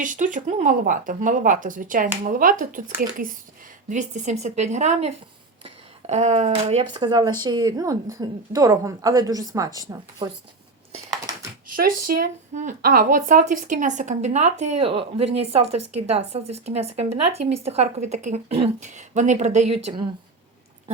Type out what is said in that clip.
Штучок, ну, маловато, маловато, звичайно, маловато. Тут якийсь 275 грамів. Я б сказала, ще й, ну, дорого, але дуже смачно. Ось. Що ще? А, от Салтівські м'ясокомбінати, верні, Салтівський, да, Салтівський м'ясокомбінат є в місті Харкові такий, вони продають.